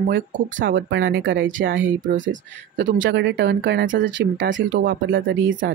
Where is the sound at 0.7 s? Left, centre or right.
Right.